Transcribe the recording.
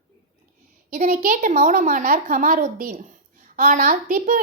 இதனை கேட்டு மௌனமானார் கமாருத்தீன். ஆனால் திப்புவின்